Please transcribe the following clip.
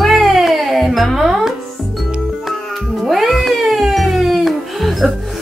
Ouais, maman. Ouais.